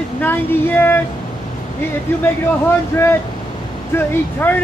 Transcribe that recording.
90 years, if you make it 100, to eternity.